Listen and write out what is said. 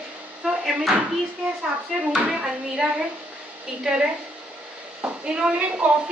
तो एमिनिटीज़ के हिसाब से रूम में अलमीरा है, हीटर है। इन्होंने कॉफ़ी।